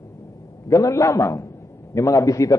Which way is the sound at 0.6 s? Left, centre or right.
Left.